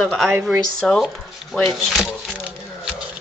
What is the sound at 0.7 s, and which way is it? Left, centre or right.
A woman's voice, centre.